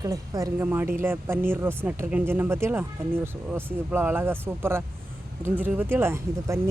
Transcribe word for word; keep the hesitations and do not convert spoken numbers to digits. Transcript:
பாருங்க, மாடியில் பன்னீர் ரோஸ் நட்டிருக்கேன்னு சொன்னேன் பார்த்தீங்களா? பன்னீர் ரோஸ் இவ்வளோ அழகாக சூப்பராக விரிஞ்சிருக்கு பார்த்தீங்களா? இது பன்னீர்.